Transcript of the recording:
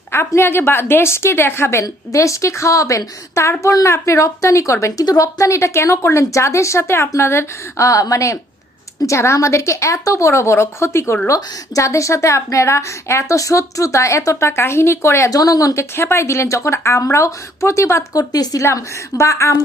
আপনি আগে দেশকে দেখাবেন, দেশকে খাওয়াবেন, তারপর না আপনি রপ্তানি করবেন। কিন্তু রপ্তানিটা কেন করলেন? যাদের সাথে আপনাদের মানে যারা আমাদেরকে এত বড় বড় ক্ষতি করলো, যাদের সাথে আপনারা এত শত্রুতা, এতটা কাহিনী করে জনগণকে খেপাই দিলেন, যখন আমরাও প্রতিবাদ করতেছিলাম বা।